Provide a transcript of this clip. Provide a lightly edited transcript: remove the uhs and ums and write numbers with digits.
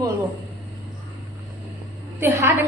বলবো? তুই হাট।